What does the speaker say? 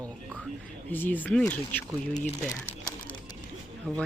Зі знижечкою йде.